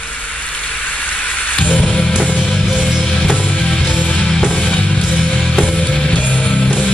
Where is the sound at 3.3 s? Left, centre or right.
Left.